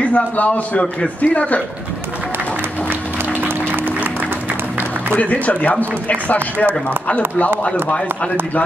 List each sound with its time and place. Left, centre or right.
0.0 s speech: left
2.9 s a sound: right
5.1 s speech: left